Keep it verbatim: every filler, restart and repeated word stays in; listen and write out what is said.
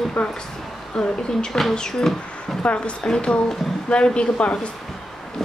Box. Uh, you can check the shoe box, a little very big box.